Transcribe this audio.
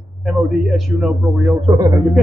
MOD, as you know probably also.